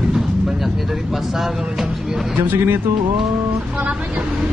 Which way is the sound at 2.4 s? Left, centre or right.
Right.